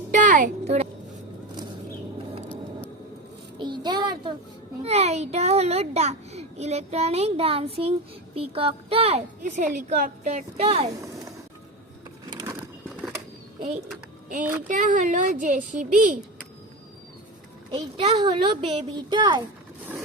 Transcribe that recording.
Toy. তো এইটা হলো electronic dancing peacock toy, helicopter toy. এইটা হলো জেসিবি। এইটা হলো বেবি টয়।